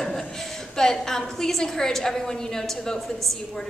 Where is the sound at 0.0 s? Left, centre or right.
Centre.